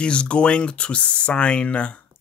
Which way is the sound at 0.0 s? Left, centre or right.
Left.